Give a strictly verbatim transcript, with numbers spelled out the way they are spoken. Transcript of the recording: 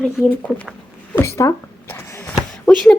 Українку. Ось так. Очень.